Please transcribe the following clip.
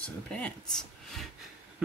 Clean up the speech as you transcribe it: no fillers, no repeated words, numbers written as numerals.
Her pants.